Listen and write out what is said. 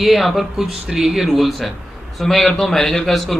ये यहाँ पर कुछ तरीके के रूल्स हैं। सो मैं करता हूँ मैनेजर का इसको।